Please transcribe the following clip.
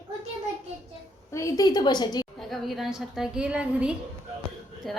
इथे इथं बसायची. का विरांश आता गेला घरी. तर.